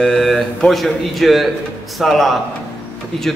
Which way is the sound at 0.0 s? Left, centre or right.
Centre.